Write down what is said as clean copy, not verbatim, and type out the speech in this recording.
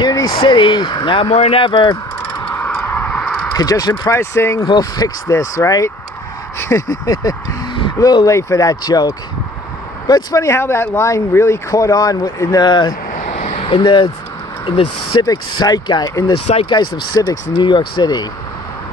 Community City, now more than ever. Congestion pricing will fix this, right? A little late for that joke. But it's funny how that line really caught on in the civic zeitgeist, in the zeitgeist of civics in New York City.